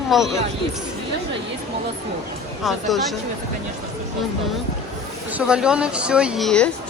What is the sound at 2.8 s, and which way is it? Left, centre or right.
Speech, centre.